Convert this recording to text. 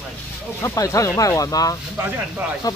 他摆摊有卖完吗？两百两百。他。